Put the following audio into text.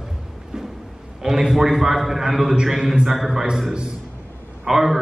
Only 45 could handle the training and sacrifices. However,